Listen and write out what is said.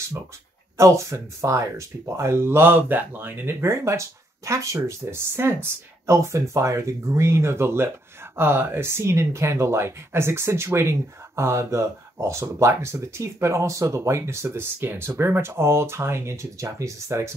Smokes. Elfin fires, people. I love that line, and it very much captures this sense. Elfin fire, the green of the lip, seen in candlelight, as accentuating also the blackness of the teeth, but also the whiteness of the skin. So very much all tying into the Japanese aesthetics.